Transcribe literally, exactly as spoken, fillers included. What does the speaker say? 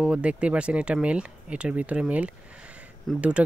দেখতেই পাচ্ছেন এটা মেল, এটার ভিতরে মেল দুটো।